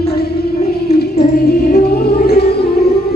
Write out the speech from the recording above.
കനിവോടെ.